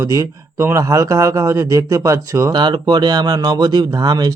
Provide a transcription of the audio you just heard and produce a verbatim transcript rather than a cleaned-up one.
নদীর, তোমরা হালকা হালকা হয়তো দেখতে পাচ্ছ। তারপরে আমরা নবদ্বীপ ধাম।